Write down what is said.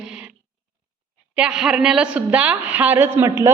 त्या हरण्याला सुद्धा हारच म्हटलं.